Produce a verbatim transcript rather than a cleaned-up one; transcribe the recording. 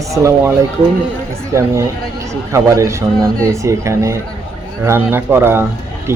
আসসালামু আলাইকুম। আজকে আমি কিছু খাবারের সন্ধান পেয়েছি। এখানে রান্না করা।